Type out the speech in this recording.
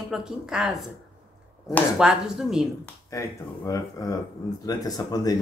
Aqui em casa, os quadros do Mino. Então, agora, durante essa pandemia,